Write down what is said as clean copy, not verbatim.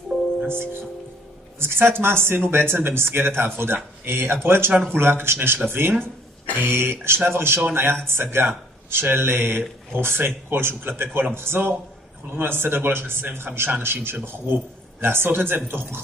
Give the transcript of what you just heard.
סליחה. אז קצת מה עשינו בעצם במסגרת העבודה. הפרויקט שלנו חולק לשני שלבים. השלב הראשון היה הצגה של רופא כלשהו כלפי כל המחזור. אנחנו מדברים על סדר גודל של 25 אנשים שבחרו לעשות את זה מתוך מחזור.